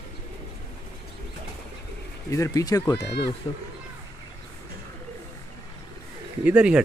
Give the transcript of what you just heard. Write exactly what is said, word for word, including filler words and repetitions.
इधर पीछे को हटा है दोस्तों, इधर ही हट।